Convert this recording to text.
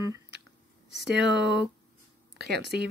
Still can't see.